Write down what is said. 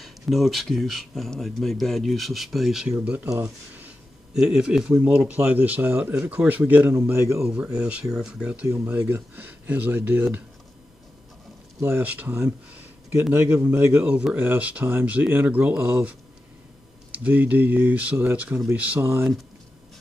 No excuse. I made bad use of space here, but if we multiply this out, and of course we get an omega over S here. I forgot the omega as I did last time. Get negative omega over S times the integral of V du, so that's going to be sine.